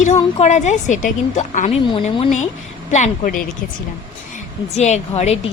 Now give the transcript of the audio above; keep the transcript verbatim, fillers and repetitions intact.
রং করা যায় সেটা কিন্তু আমি মনে মনে প্ল্যান করে রেখেছিলাম যে ঘরে।